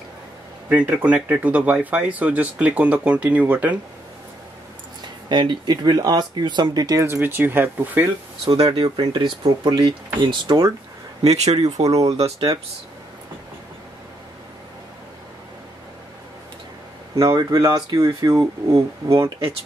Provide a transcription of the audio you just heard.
Printer connected to the Wi-Fi, so just click on the continue button and it will ask you some details which you have to fill so that your printer is properly installed. Make sure you follow all the steps. Now it will ask you if you want HP.